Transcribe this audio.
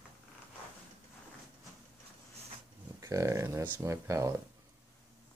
Okay, and that's my palette.